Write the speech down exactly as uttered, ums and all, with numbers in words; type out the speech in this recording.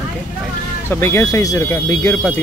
Okay, right. So bigger size இருக்குது. Bigger பார்த்தீங்கன்னா.